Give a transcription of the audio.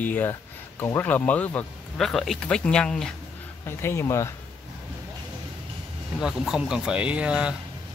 Còn rất là mới và rất là ít vết nhăn nha. Thế nhưng mà chúng ta cũng không cần phải.